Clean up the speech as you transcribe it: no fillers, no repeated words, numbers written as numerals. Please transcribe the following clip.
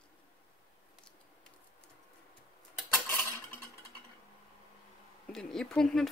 Den E-Punkt nicht.